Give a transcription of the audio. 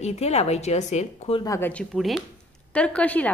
इथे लावायची असेल खोल भागाची पुढे तर कशी.